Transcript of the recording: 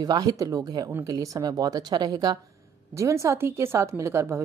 विवाहित लोग हैं उनके लिए समय बहुत अच्छा रहेगा। जीवन साथी के साथ मिलकर भविष्य।